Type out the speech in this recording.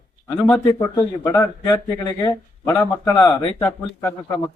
ಅನುಮತಿ ಕೊಟ್ಟು ಈ ಬಡ ವಿದ್ಯಾರ್ಥಿಗಳಿಗೆ, ಬಡ ಮಕ್ಕಳ, ರೈತ ಕೂಲಿ ಕಾರ್ಮಿಕರ ಮಕ್ಕಳ.